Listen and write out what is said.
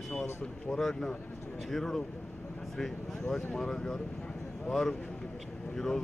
వాళ్ళతో పోరాడిన వీరుడు శ్రీ శివాజీ మహారాజ్ గారు. వారు ఈరోజు.